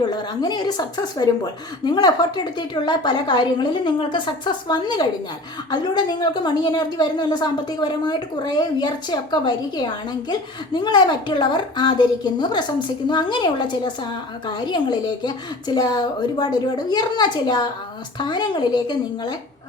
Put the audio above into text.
അങ്ങനെ ഒരു സക്സസ് വരുമ്പോൾ, നിങ്ങൾ എഫർട്ട് എടുത്തിട്ടുള്ള പല കാര്യങ്ങളിലും നിങ്ങൾക്ക് സക്സസ് വന്നു കഴിഞ്ഞാൽ, അതിലൂടെ നിങ്ങൾക്ക് മണി എനർജി വരുന്ന, സാമ്പത്തികപരമായിട്ട് കുറേ ഉയർച്ചയൊക്കെ വരികയാണെങ്കിൽ നിങ്ങളെ മറ്റുള്ളവർ ആദരിക്കുന്നു, പ്രശംസിക്കുന്നു. അങ്ങനെയുള്ള ചില കാര്യങ്ങളിലേക്ക്, ചില ഒരുപാട് ഒരുപാട് ഉയർന്ന ചില സ്ഥാനങ്ങളിലേക്ക് നിങ്ങളെ